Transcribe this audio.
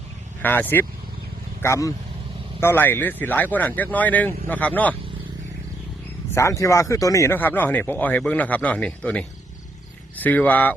50 กรัมต่อไร่หรือสิหลายกว่านั้นจักหน้อยหนึ่งเนาะครับเนาะ สารที่ว่าคือตัวนี้เนาะครับเนาะ นี่ผมเอาให้เบิ่งเนาะครับเนาะ นี่ตัวนี้ ชื่อว่า